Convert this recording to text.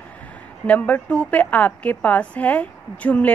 Number 2 पे आपके पास है जुमले।